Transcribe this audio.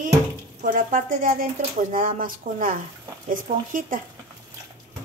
Y por la parte de adentro, pues nada más con la esponjita.